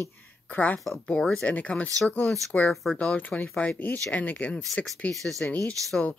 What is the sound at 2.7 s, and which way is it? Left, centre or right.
Speech, centre.